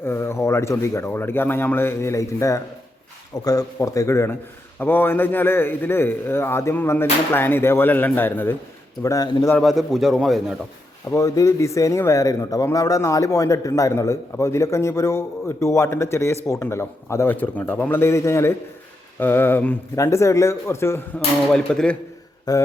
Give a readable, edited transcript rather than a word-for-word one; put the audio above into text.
Whole അടിച്ചുകൊണ്ടിരിക്കുക കേട്ടോ. Whole അടിക്കുക പറഞ്ഞാൽ നമ്മൾ ഈ ലൈറ്റിന്റെ ഒക്കെ പുറത്തേക്ക് ഇടുകയാണ്. അപ്പോൾ എന്താ വെച്ചാൽ ഇതിൽ ആദ്യം വന്നിരുന്ന പ്ലാൻ ഇതേപോലെ അല്ല ഉണ്ടായിരുന്നത്. ഇവിടെ ഇതിന്റെ താഴ്ഭാഗത്ത് പൂജ റൂമാണ് വരുന്നത് കേട്ടോ. അപ്പോൾ ഇത് ഡിസൈനിങ് വേറെ ആയിരുന്നു കേട്ടോ. അപ്പോൾ നമ്മളവിടെ 4 പോയിന്റ് ഇട്ടിട്ടുണ്ടായിരുന്നുള്ളൂ. അപ്പോൾ ഇതിലൊക്കെ ഇനിയിപ്പോൾ ഒരു 2 വാട്ടിന്റെ ചെറിയ സ്പോട്ട് ഉണ്ടല്ലോ, അതാ വെച്ച് കൊടുക്കണം കേട്ടോ. അപ്പോൾ നമ്മൾ എന്ത് ചെയ്ത് വെച്ച് കഴിഞ്ഞാൽ രണ്ട് സൈഡിൽ കുറച്ച് വലിപ്പത്തിൽ.